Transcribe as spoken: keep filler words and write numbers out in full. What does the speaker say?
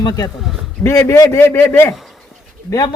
કહેતો હતો. બે બે બે બે બે. બે.